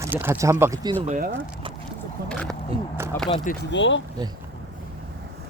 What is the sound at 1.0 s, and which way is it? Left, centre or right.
Speech, right.